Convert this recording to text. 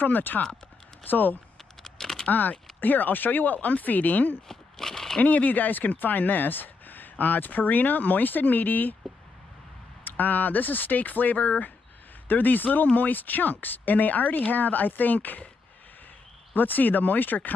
From the top. So here, I'll show you what I'm feeding. Any of you guys can find this. It's Purina Moist and Meaty. This is steak flavor. They're these little moist chunks, and they already have, I think, let's see, the moisture.